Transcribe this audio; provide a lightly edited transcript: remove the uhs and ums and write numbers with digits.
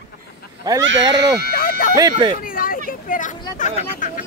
Vaya, Lipe, agárralo. Lipe.